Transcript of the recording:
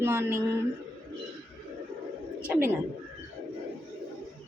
Morning. சாப்பிடுங்க.